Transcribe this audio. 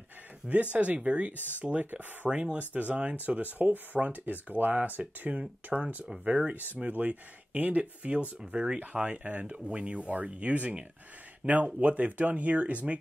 This has a very slick frameless design, so this whole front is glass. It turns very smoothly and it feels very high-end when you are using it. Now, what they've done here is make